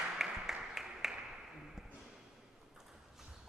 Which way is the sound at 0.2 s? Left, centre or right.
Centre.